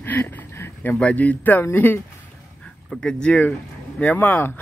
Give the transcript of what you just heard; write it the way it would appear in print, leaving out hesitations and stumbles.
Yang baju hitam ni pekerja Myanmar.